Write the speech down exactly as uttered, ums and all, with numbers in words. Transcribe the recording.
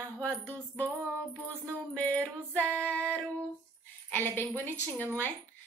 Rua dos Bobos, número zero. Ela é bem bonitinha, não é?